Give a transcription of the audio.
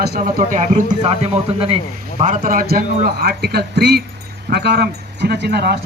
రాష్ట్రాలతోటి అభివృద్ధి సాధ్యమవుతుందని భారత రాజ్యాంగంలో ఆర్టికల్ 3 ప్రకారం చిన్న చిన్న రాష్ట్రాలు.